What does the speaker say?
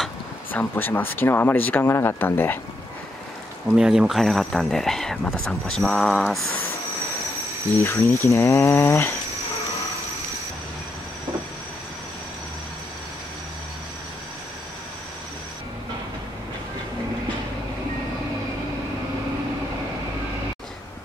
散歩します。昨日あまり時間がなかったんで、お土産も買えなかったんで、また散歩します。いい雰囲気ね。